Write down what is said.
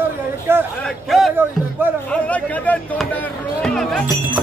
கதை தொடரும்.